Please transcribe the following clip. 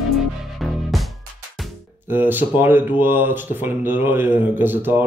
Së pari dua që të falenderoj gazetarët.